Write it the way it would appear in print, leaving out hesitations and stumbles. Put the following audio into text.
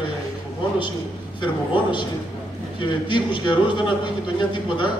Ηχομόνωση, θερμομόνωση και τοίχους γερούς, δεν ακούει η γειτονιά τίποτα.